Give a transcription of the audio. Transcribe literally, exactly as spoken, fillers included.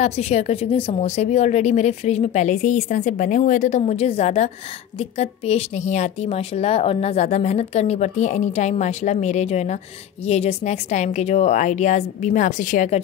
आपसे शेयर कर चुकी हूँ। समोसे भी ऑलरेडी मेरे फ्रिज में पहले से ही इस तरह से बने हुए थे, तो मुझे ज़्यादा दिक्कत पेश नहीं आती माशाल्लाह, और ना ज़्यादा मेहनत करनी पड़ती है। एनी टाइम माशाल्लाह मेरे जो है ना ये जो स्नैक्स टाइम के जो आइडियाज़ भी मैं आपसे शेयर कर।